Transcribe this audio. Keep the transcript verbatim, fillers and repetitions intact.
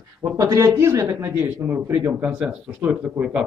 Вот патриотизм, я так надеюсь, что мы придем к консенсусу, что это такое, как.